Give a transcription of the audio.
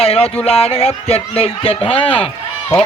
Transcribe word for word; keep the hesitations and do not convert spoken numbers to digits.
รอจุฬานะครับ เจ็ดหนึ่งเจ็ดห้า ขอ